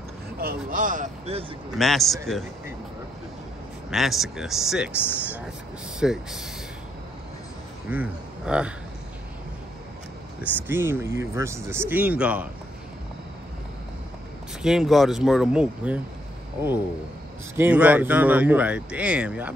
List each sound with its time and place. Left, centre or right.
0.4 s speech: right
1.8 s speech: centre
3.9 s speech: centre
4.9 s speech: centre
5.9 s speech: centre
7.9 s speech: centre
10.4 s speech: centre
14.6 s speech: centre
17.6 s speech: centre